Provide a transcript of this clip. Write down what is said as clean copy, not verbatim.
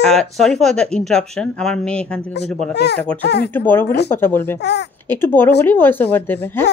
R sorry for the interruption, আমার মেয়ে এখান থেকে কিছু বলার চেষ্টা করছে। তুমি একটু বড় হলেই কথা বলবে, একটু বড় হলেই ভয়েস ওভার দেবে। হ্যাঁ।